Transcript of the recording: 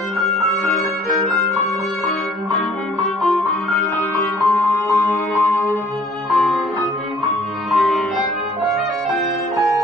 (no speech)